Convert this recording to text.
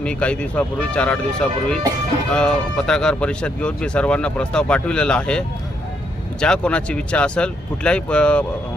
मी काही दिवसापूर्वी, 4-8 दिवसापूर्वी पत्रकार परिषद घेऊन मी सर्वांना प्रस्ताव पाठविलेला आहे. ज्या कोणाची इच्छा असेल, कुठल्याही.